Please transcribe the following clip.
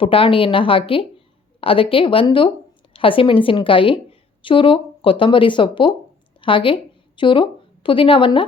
ಪುಟಾಣಿಯನ್ನು ಹಾಕಿ ಅದಕ್ಕೆ ಒಂದು ಹಸಿಮೆಣಸಿನ್ಕಾಯಿ, ಚೂರು ಕೊತ್ತಂಬರಿ ಸೊಪ್ಪು, ಹಾಗೆ ಚೂರು ಪುದೀನವನ್ನು.